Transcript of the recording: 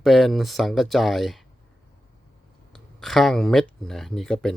เป็นสังกระจาย ข้างเม็ดนะนี่ก็เป็น